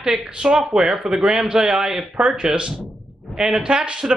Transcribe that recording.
Software for the GramsAI if purchased, and attached to the